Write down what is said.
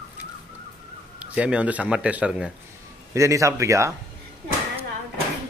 சேமியா வந்து செம்ம டேஸ்ட்டாக இருக்குங்க. இதை நீ சாப்பிட்ருக்கியா?